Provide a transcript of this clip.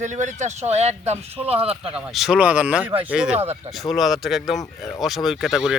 Delivery charge সহ একদম 16,000 টাকা ভাই। 16,000 না? জি ভাই, এই যে 16,000 টাকা। 16,000 টাকা, একদম অস্বাভাবিক ক্যাটাগরি।